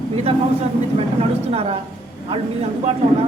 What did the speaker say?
మిగతా కౌన్సిలర్ మీ వెంట నడుస్తున్నారా? వాళ్ళు మీ అందుబాటులో ఉన్నారా?